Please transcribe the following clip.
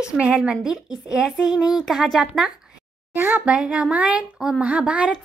महल मंदिर इसे ऐसे ही नहीं कहा जाता। यहाँ पर रामायण और महाभारत।